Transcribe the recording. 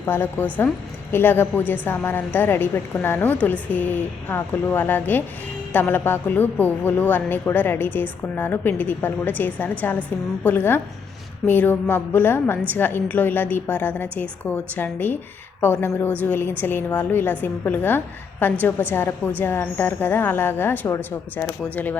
దీపాల కోసం ఇలాగ పూజ సామాన్ అంతా రెడీ పెట్టుకున్నాను. తులసి ఆకులు, అలాగే తమలపాకులు, పువ్వులు అన్నీ కూడా రెడీ చేసుకున్నాను. పిండి దీపాలు కూడా చేశాను. చాలా సింపుల్గా మీరు మబ్బుల మంచిగా ఇంట్లో ఇలా దీపారాధన చేసుకోవచ్చండి. పౌర్ణమి రోజు వెలిగించలేని వాళ్ళు ఇలా సింపుల్గా పంచోపచార పూజ అంటారు కదా, అలాగా షోడశోపచార పూజలు.